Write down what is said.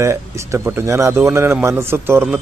ഇഷ്ടപ്പെട്ടു. ഞാൻ അതുകൊണ്ട് തന്നെയാണ് മനസ്സ് തുറന്ന്.